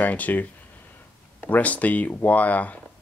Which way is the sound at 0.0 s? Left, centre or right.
Left.